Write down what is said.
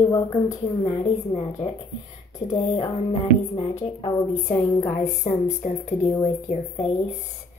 Welcome to Maddie's Magic. Today on Maddie's Magic, I will be showing you guys some stuff to do with your face.